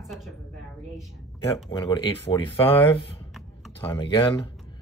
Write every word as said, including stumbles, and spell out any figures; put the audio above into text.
Such of a variation. Yep, we're gonna go to eight forty-five, time again.